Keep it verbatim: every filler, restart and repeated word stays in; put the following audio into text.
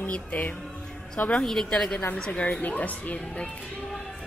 Meat eh. Sobrang hilig talaga namin sa garlic, as in, like,